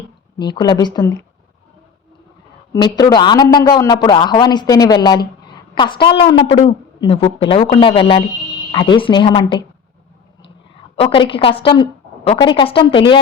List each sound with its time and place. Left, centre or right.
0.3 s a man's voice: centre
2.7 s a man's voice: centre
10.9 s a woman's voice: left